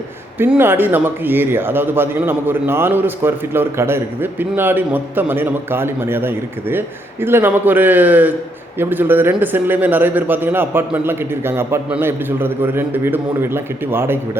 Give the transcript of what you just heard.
பின்னாடி நமக்கு ஏரியா, அதாவது பார்த்திங்கன்னா நமக்கு ஒரு 400 ஸ்கொயர் ஃபீட்டில் ஒரு கடை இருக்குது. பின்னாடி மொத்த மனை நமக்கு காலி மனையாக தான் இருக்குது. இதில் நமக்கு ஒரு எப்படி சொல்கிறது, 2 சென்ட்லேயுமே நிறைய பேர் பார்த்தீங்கன்னா அப்பார்ட்மெண்ட்லாம் கட்டியிருக்காங்க. அப்பார்ட்மெண்ட்னா எப்படி சொல்கிறதுக்கு ஒரு 2 வீடு 3 வீடுலாம் கட்டி வாடகைக்கு விட.